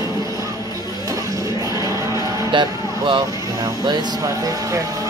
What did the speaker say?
That, well, you know, but it's my favorite character.